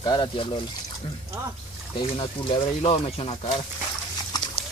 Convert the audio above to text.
Cara, tía Lola. Te hice una culebra y luego me echó una cara.